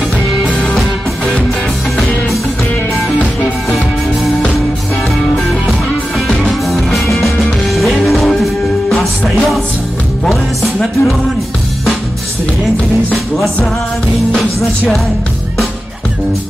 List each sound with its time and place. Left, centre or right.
0.6 s music: centre
6.1 s music: centre
8.8 s music: centre
10.2 s music: centre